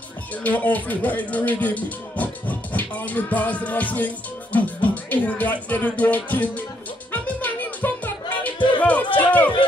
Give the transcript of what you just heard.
You know how to ride me rhythm. All me bars in my swing. Who that dead the door king. And me man him come back and he put Go, go.